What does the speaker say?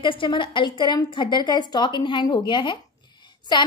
Customer Alkaram खद्दर का stock in hand हो गया है।